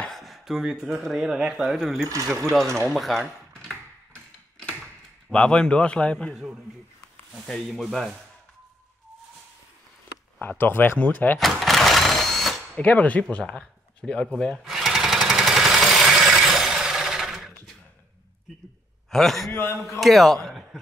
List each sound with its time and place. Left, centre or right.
0.1 s chopping: centre
0.9 s speech: centre
2.0 s speech: right
2.5 s speech: centre
3.0 s a sound: centre
5.3 s a man's voice: centre
7.4 s speech: centre
10.6 s speech: left
11.3 s a sound: centre
12.7 s speech: centre
14.6 s jackhammer: centre
19.0 s a man's voice: centre
19.5 s a man's voice: left
20.0 s speech: centre